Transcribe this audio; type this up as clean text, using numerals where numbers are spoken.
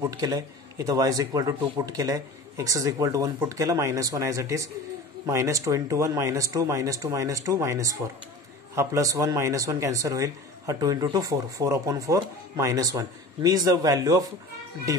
Put केलं आहे. इथं y is equal to 2 put केलं आहे, x is equal to 1 put केलं, minus 1 as it is, minus 2 into 1 minus 2, minus 2 minus 2 minus 4. हा plus 1 minus 1 cancel होईल. हा 2 into 2 4, 4 upon 4 minus 1 means the value of d.